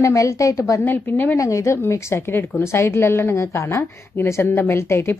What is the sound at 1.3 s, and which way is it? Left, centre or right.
A woman's voice, left.